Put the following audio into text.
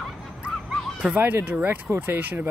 Provide a direct quotation about.